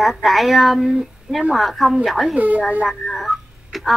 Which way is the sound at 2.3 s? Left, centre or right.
Right.